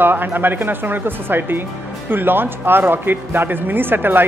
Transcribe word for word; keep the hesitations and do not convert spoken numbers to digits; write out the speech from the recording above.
And American Astronomical Society to launch our rocket, that is mini satellite.